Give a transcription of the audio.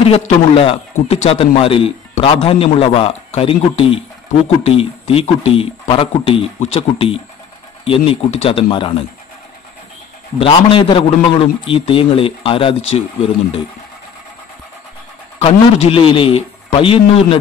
മാന്ത്രികത്വമുള്ള കുട്ടിച്ചാത്തന്മാരിൽ പ്രാധാന്യമുള്ളവ കരിങ്കുട്ടി, പൂക്കുട്ടി, തീക്കുട്ടി, പറക്കുട്ടി, ഉച്ചക്കുട്ടി എന്നീ കുട്ടിച്ചാത്തന്മാരാണ്. ബ്രാഹ്മണേതര കുടുംബങ്ങളും ഈ തെയ്യങ്ങളെ ആരാധിച്ചു വരുന്നുണ്ട്. കണ്ണൂർ ജില്ലയിലെ പയ്യന്നൂരിനടുത്ത്.